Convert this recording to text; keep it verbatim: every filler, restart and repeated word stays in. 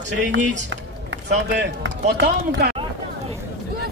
Czynić, coby potomka.